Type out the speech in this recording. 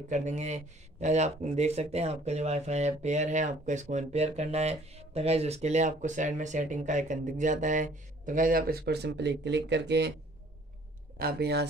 कर देंगे। गाइस आप देख सकते हैं आपका जो वाईफाई है पेयर है, आपको इसको अनपेयर करना है। तो गाइस उसके लिए आपको साइड में सेटिंग का आइकन दिख जाता है। तो गाइस आप इस पर सिंपली क्लिक करके आप यहाँ।